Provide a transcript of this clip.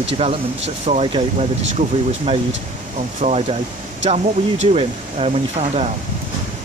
Developments at Friargate, where the discovery was made on Friday. Dan, what were you doing when you found out?